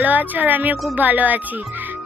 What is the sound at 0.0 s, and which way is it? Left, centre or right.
A woman's voice, right.